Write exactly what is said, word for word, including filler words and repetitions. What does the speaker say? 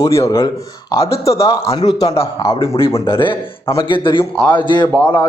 சூர்யா அவர்கள் அடுத்ததா அனிருத்தாண்டா அப்படி முடிவு பண்ணிட்டாரு. நமக்கே தெரியும், ஆர்ஜே பாலாஜி.